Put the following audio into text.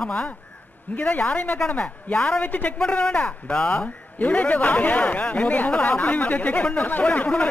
ஆமா, இங்கதான் யாரையுமே காணுமே. யாரை வச்சு செக் பண்றது வேண்டாம். முதல்ல ஆம்பளை வச்சு செக் பண்ணு.